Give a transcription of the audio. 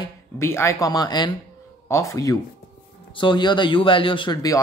bi comma n of u. So here the u value should be